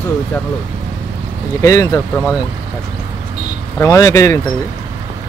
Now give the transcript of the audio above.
విచారణలో. ఎక్కడ జరిగింది సార్ ప్రమాదం? ప్రమాదం ఎక్కడ జరిగింది సార్ ఇది?